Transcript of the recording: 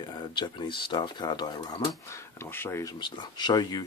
Japanese staff car diorama, and I'll show you